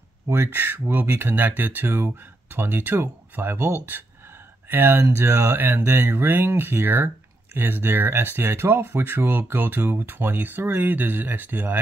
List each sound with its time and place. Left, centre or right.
0.3 s speech: right